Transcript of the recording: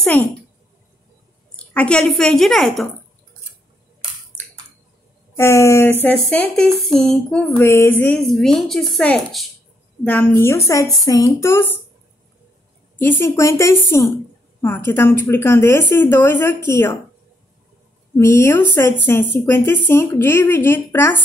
Aqui ele fez direto, ó. 65 vezes 27 dá 1.755. Ó, aqui tá multiplicando esses dois aqui, ó. 1.755 dividido para